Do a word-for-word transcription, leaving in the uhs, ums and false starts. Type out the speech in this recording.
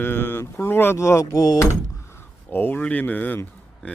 콜로라도하고 어울리는.